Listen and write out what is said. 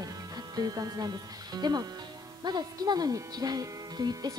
かという感じなんです。でもまだ好きなのに嫌いと言ってし